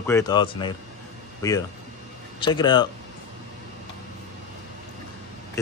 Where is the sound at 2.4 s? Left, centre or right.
Centre.